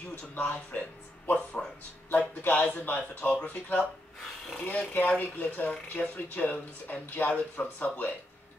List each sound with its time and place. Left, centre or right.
0.1 s speech: left